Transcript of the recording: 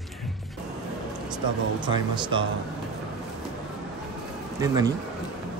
スタバを買いました。で、何？